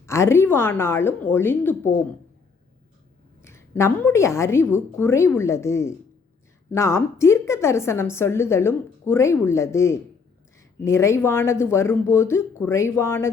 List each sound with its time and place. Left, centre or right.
0.0 s a woman's voice: centre
3.4 s a woman's voice: centre